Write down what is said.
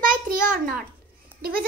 By 3 or not? Divisible.